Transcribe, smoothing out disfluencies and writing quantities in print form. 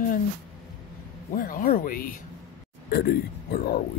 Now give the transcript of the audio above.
And where are we? Eddie, where are we?